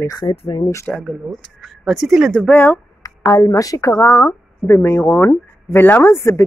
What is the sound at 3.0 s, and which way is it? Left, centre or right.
A woman's voice, left.